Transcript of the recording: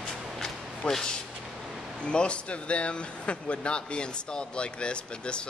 Which most of them would not be installed like this, but this